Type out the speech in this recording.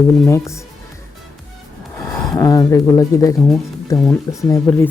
Max. আর এগুলা কি দেখাবো তেমন স্নাইপার।